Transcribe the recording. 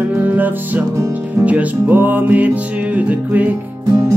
Love songs just bore me to the quick.